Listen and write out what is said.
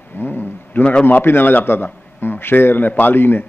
જૂના કાળમાં માપીને અનાજ આપતા હતા, શેર ને પાલીને.